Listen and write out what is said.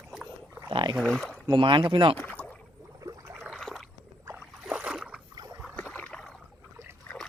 ตายครับผมบ่มานครับพี่น้อง